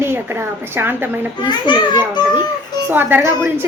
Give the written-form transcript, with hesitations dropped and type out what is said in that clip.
అక్కడ ప్రశాంతమైన peaceful area ఉంటుంది. సో ఆ దర్గా గురించి.